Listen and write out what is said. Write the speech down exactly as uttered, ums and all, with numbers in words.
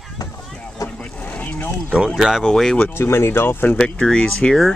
Don't drive away with too many Dolphin victories here.